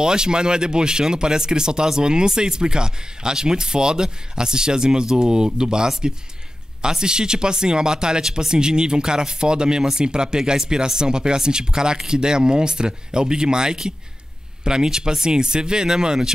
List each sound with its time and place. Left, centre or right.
0.0 s speech: centre